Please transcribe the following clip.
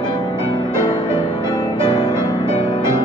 (no speech)